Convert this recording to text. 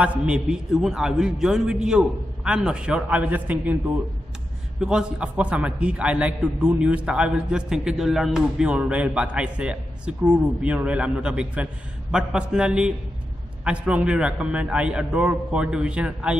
Maybe even I will join with you. I'm not sure. I was just thinking to, because of course I'm a geek, I like to do new stuff. I was just thinking to learn Ruby on Rails, but I say screw Ruby on Rails, I'm not a big fan. But personally, I strongly recommend. I adore CodeVision. I